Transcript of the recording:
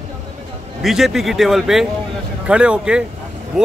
BJP की table पे खड़े होके।